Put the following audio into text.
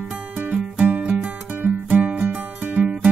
(no speech)